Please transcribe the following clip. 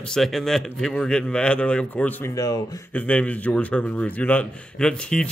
Saying that, and people were getting mad. They're like, of course we know his name is George Herman Ruth. You're not teaching.